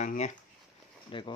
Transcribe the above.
Nha. Đây có.